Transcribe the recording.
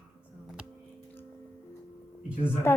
İkiniz.